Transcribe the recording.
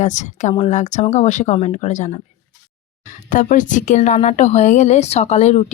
গেছে। কেমন লাগছে আমাকে অবশ্যই কমেন্ট করে জানাবে। তারপরে চিকেন রান্নাটা হয়ে গেলে সকালে রুটি।